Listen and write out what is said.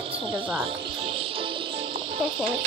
Gesagt. Der ist nämlich.